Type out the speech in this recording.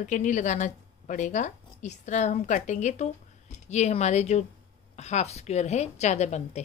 करके नहीं लगाना पड़ेगा, इस तरह हम काटेंगे तो ये हमारे जो हाफ स्क्वायर है ज़्यादा बनते हैं।